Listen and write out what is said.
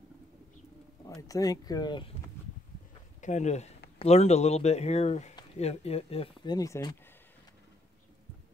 I think kind of learned a little bit here, if anything.